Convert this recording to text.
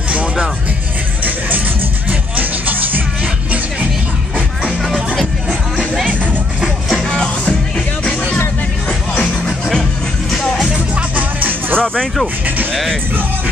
Going down. What up, Angel? Hey.